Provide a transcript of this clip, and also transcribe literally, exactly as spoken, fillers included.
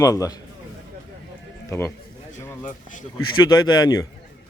Mallar. Tamam. Cemallar kışlık üç dört ay dayanıyor.